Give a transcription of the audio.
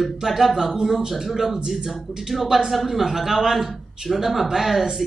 Patabva kuno, zvatinoda kudzidza kuti tinokwanisa kurima zvakawanda zvinoda mabuyers.